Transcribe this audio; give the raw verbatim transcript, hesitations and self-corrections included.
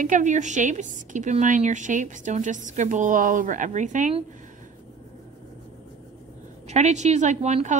Think of your shapes. Keep in mind your shapes. Don't just scribble all over everything. Try to choose like one color.